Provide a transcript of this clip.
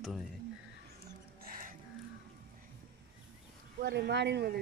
তুমি। পরে মাটির মধ্যে।